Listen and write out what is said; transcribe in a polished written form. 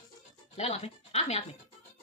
लगा लो आंख में, आंख में, आंख में।